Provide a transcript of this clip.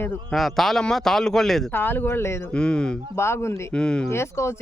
తాళమ్మా, తాళ్ళు కూడా లేదు. తాలు కూడా లేదు. బాగుంది, వేసుకోవచ్చు.